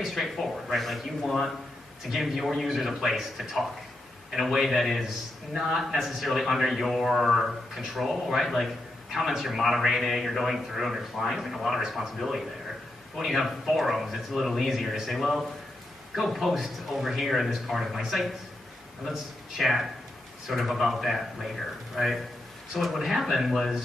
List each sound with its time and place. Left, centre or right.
0.0 s a man's voice: centre